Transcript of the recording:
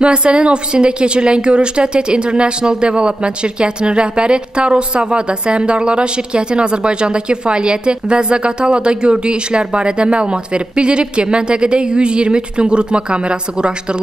Müəssisənin ofisində keçirilən görüşdə TED International Development şirkətinin rəhbəri Taro Savada səhmdarlara şirkətin Azərbaycandakı fəaliyyəti və Zaqatalada gördüyü işlər barədə məlumat verib. Bildirib ki, məntəqədə 120 tütün qurutma kamerası quraşdırılıb.